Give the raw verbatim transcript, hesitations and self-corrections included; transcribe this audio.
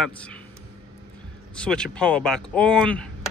Switch the power back on.